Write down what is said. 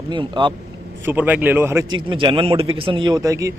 आप super bike ले लो, हर एक चीज़ में जेन्युइन मॉडिफिकेशन ये होता है कि।